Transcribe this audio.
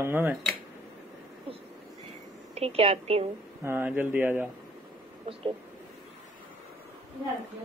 आऊंगा मैं। ठीक है, आती हूँ। हाँ, जल्दी आ जाओ। ओके।